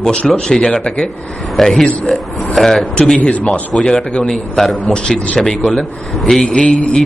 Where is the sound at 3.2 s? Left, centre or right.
Left.